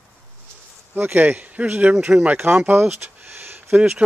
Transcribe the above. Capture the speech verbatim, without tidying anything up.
Okay, here's the difference between my compost, finished compost.